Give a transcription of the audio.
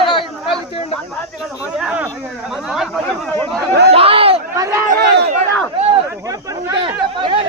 ఖాళీ చేయండి.